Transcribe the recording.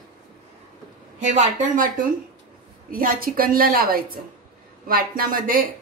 हे वाटण वाटून ह्या चिकनला लावायचं. वाटणामध्ये.